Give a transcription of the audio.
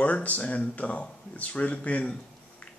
Words, and it's really been